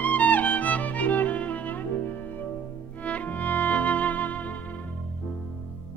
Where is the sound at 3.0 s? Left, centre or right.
Left.